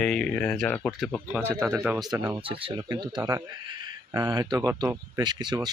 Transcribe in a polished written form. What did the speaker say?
এই যারা কর্তৃপক্ষ আছে তাদের ব্যবস্থা নেওয়া উচিত ছিল, কিন্তু তারা হয়তো গত বেশ কিছু বছর।